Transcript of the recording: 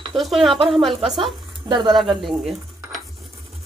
तो इसको यहाँ पर हम हल्का सा दरदरा कर लेंगे।